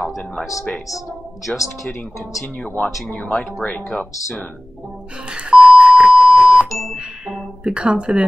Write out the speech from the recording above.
Out in my space. Just kidding, continue watching, you might break up soon. Be confident.